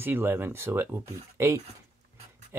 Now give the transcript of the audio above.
11, so it will be 8.